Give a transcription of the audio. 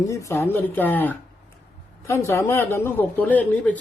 23 นาฬิกา ท่านสามารถนำทั้ง 6 ตัวเลขนี้ไป